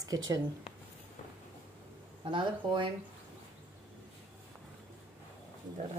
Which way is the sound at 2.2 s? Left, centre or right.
Right.